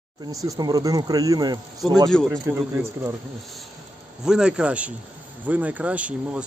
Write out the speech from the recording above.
Тенісист номер один України. Слова Понеділок, підтримки для понеділок. української армії. Ви найкращий. Ви найкращий, і ми вас.